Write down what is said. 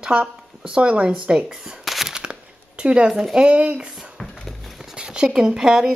Top sirloin steaks, 2 dozen eggs, chicken patties.